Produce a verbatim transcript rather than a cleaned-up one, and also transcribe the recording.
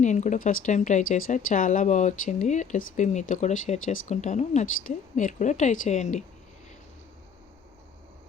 నేను కూడా first time try చేసా, చాలా బాగా వచ్చింది. రెసిపీ మీతో కూడా షేర్ చేసుకుంటాను, నచ్చితే మీరు కూడా ట్రై చేయండి.